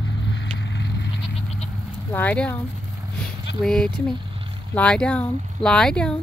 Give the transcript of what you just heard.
Lie down. Wait to me. Lie down. Lie down.